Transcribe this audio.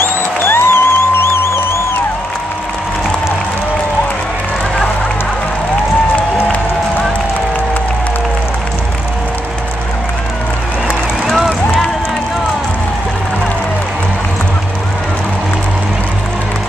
Go Canada, go!